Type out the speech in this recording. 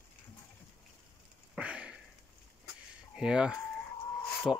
Here, stop.